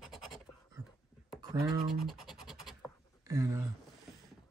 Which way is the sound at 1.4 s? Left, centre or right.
Centre.